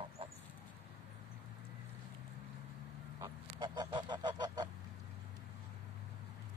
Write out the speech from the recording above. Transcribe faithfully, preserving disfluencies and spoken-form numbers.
(no speech)